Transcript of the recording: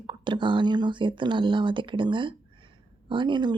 கொடுத்துருக்க ஆனியனும் சேர்த்து நல்லா வதக்கிடுங்க. ஆனியன்.